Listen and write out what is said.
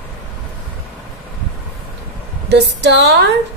The star